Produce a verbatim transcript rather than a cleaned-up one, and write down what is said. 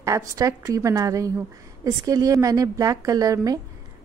Abstract tree बना रही हूँ। इसके लिए मैंने ब्लैक कलर में।